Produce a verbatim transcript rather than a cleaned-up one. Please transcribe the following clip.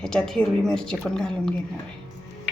ह्याच्यात हिरवी मिरची पण घालून घेणार आहे.